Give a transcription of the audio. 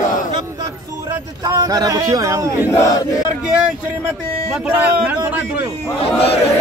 जब तक सूरज चांद रहेगा। स्वर्गीय श्रीमती इंदिरा गांधी जी।